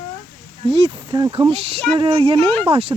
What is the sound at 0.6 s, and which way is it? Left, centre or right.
Speech, centre.